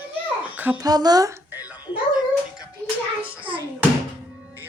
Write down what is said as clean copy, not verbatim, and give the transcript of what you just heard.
Kapalı. Doğru. Bir aşk.